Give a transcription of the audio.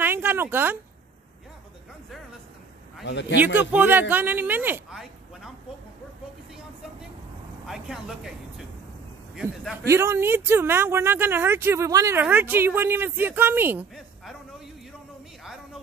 I ain't got no gun. Yeah, but the gun's there unless Well, the You could pull that gun any minute. When we're focusing on something, I can't look at you too. Is that fair? You don't need to, man. We're not gonna hurt you. If we wanted to hurt you, you wouldn't even see it coming. Miss, I don't know you. You don't know me. I don't know.